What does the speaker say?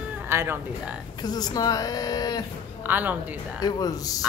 I don't do that. Because it's not. I don't do that. It was.